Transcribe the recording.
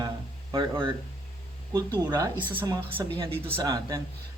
Or kultura, isa sa mga kasabihan dito sa atin.